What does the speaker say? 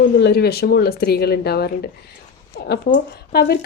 എന്നുള്ളൊരു വിഷമമുള്ള സ്ത്രീകൾ ഉണ്ടാവാറുണ്ട്. അപ്പോൾ അവർക്ക്.